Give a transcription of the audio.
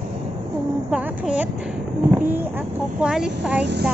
Kung bakit hindi ako qualified.